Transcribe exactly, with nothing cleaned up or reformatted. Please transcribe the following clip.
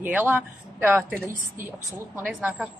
Dijela, te da isti apsolutno ne zna kako.